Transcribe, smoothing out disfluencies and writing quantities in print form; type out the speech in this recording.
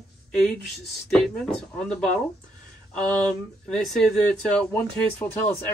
Age statement on the bottle. They say that one taste will tell us